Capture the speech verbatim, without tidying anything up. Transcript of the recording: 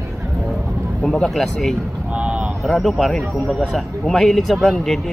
Oh, kumbaga class A. Ah. Rado pa rin, kumbaga sa kung mahilig sa branded.